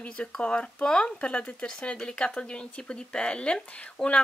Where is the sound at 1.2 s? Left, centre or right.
Left.